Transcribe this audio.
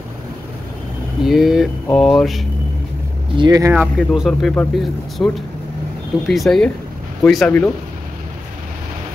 ये और ये हैं आपके 200 रुपये पर piece suit, 2 piece है ये, कोई सा भी लो।